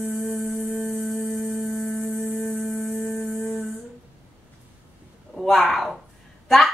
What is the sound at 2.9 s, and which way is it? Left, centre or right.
Music, left.